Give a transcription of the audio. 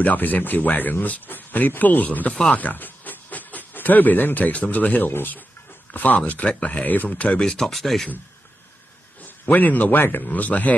Up his empty wagons, and he pulls them to Farquhar. Toby then takes them to the hills. The farmers collect the hay from Toby's top station. When in the wagons, the hay